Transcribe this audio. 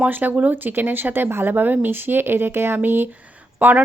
মশলাগুলো চিকেনের সাথে ভালোভাবে মিশিয়ে এটাকে আমি 15